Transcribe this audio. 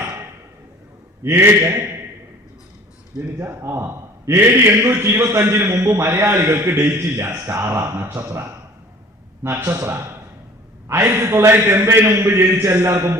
AD 825-ന് മുമ്പ് മലയാളികൾക്ക് date ഇല്ല. സ്റ്റാറാ, നക്ഷത്ര. 1980-ന് മുമ്പ് ജനിച്ച എല്ലാവർക്കും.